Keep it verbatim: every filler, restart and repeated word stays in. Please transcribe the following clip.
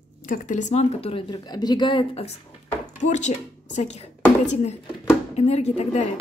Как талисман, который оберегает от порчи всяких негативных энергий и так далее.